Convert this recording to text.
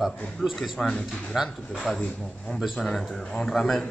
Pour plus que soit une équipe grande, tu ne peux pas dire, bon, on a besoin d'un entraîneur, on ramène.